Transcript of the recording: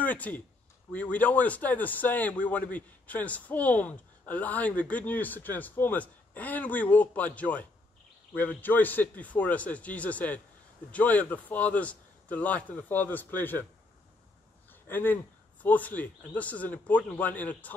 We don't want to stay the same. We want to be transformed, allowing the good news to transform us. And we walk by joy. We have a joy set before us as Jesus had, the joy of the Father's delight and the Father's pleasure. And then fourthly, and this is an important one in a